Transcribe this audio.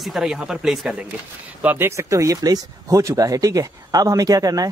इसी तरह यहाँ पर प्लेस कर देंगे। तो आप देख सकते हो ये प्लेस हो चुका है, ठीक है। अब हमें क्या करना है,